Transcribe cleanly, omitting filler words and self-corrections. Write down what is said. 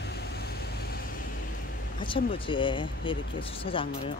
하천부지에 이렇게 주차장을.